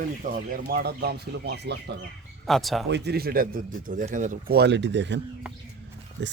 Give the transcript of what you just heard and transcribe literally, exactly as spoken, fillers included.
নিতে হবে। আর মাটার দাম ছিল পাঁচ লাখ টাকা। আচ্ছা। পঁয়ত্রিশ লিটার দুধ দিত। দেখেন কোয়ালিটি দেখেন।